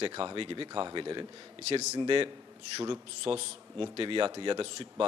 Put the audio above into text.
Kahve gibi kahvelerin içerisinde şurup, sos muhteviyatı ya da süt.